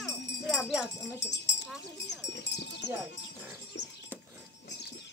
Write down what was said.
بیا، بیا، بیا.